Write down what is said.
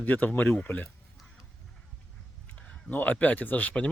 Где-то в Мариуполе. Но опять, это же, понимаете,